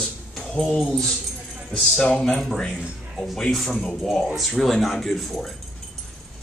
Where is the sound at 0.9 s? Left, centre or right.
Centre.